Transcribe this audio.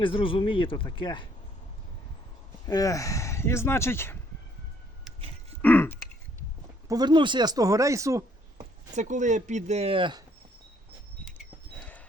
Не зрозуміє, то таке. І значить, повернувся я з того рейсу. Це коли я під.